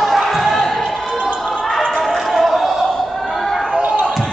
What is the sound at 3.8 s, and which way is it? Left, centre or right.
Basketball bounce, right.